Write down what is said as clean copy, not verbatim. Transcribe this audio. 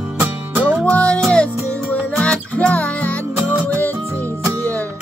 No one hears me when I cry. I know it's easier.